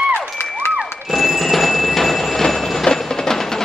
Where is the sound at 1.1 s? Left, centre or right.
Centre.